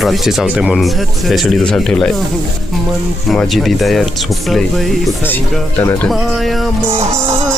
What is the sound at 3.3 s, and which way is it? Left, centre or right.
Speech, centre.